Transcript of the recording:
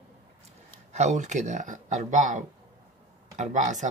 هقول كده 4 4.